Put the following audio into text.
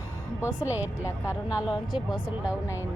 బస్సులు వేయట్లే, కరోనాలోంచి బస్సులు డౌన్ అయింది.